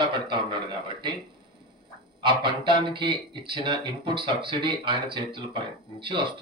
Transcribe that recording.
పెడతా ఉన్నాడు కాబట్టి ఆ పంటానికి ఇచ్చిన ఇన్పుట్ సబ్సిడీ ఆయన చేతుల పై నుంచి వస్తుంది.